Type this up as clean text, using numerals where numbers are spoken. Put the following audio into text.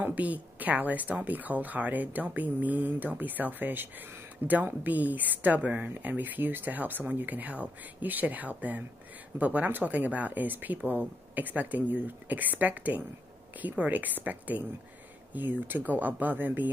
Don't be callous. Don't be cold-hearted. Don't be mean. Don't be selfish. Don't be stubborn and refuse to help someone you can help. You should help them. But what I'm talking about is people expecting, keyword expecting you to go above and beyond.